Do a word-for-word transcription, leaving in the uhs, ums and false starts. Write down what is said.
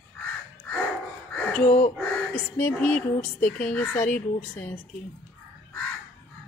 जो इसमें भी रूट्स देखें, ये सारी रूट्स हैं इसकी।